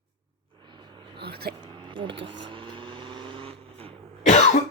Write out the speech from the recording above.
Arka vurduk.